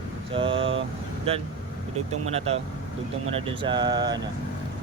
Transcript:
So, done. Dugtong mo na to. Dugtong mo na dun sa ano.